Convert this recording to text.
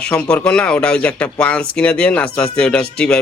সম্পর্ক না, ওটা ওই যে একটা পাঞ্চ কিনে দিয়ে আস্তে আস্তে ওটা টিপাই।